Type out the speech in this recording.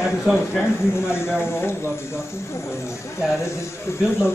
Heb je zelf het scherm gezien van mij die barrel roll? Dat loopt niet achter. Ja, het beeld loopt.